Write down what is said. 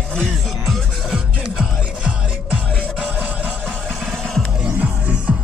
He a gangster.